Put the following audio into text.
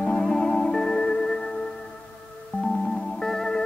(no speech)